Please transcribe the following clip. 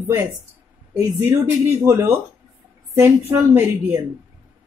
West. এই 0 degree হলো central Meridien.